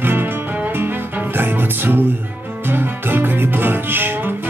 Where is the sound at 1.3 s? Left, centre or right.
Right.